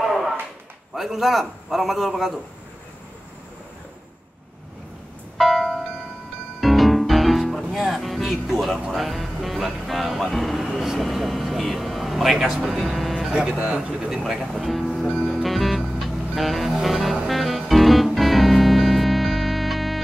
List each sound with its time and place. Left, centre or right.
0.0 s a sound: centre
0.9 s a man's voice: centre
5.4 s music: centre
8.9 s speech: centre
10.6 s vehicle: centre
12.6 s speech: centre
13.3 s speech: right
13.9 s a man's voice: centre
15.1 s music: centre